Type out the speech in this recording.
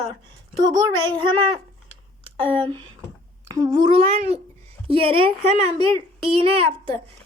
Tobur Bey hemen vurulan yere hemen bir iğne yaptı.